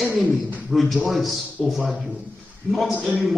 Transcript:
enemy rejoice over you. Not anymore.